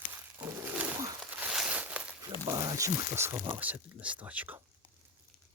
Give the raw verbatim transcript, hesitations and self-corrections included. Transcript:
О, вже бачимо, хто сховався під листочком.